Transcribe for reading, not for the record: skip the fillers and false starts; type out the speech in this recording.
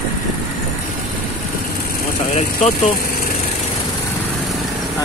Vamos a ver el Toto.